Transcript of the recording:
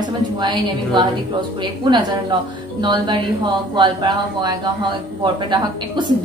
যোৱাই নাই। আমি গুৱাহাটী ক্ৰছ কৰি একো নাজানো, নলবাৰী হওক, গোৱালপাৰা হওক, বঙাইগাঁও হওক, বৰপেটা হওক, একো চিনি।